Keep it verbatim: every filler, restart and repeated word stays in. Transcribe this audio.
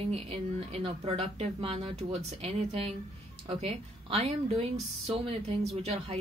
In, in a productive manner towards anything. Okay, I am doing so many things which are highly